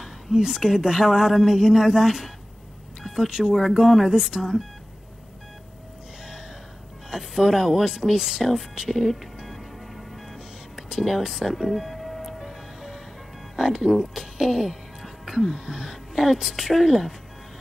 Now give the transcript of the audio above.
You scared the hell out of me, you know that? I thought you were a goner this time. I thought I was myself, Jude. But you know something? I didn't care. Oh, come on. No, it's true, love.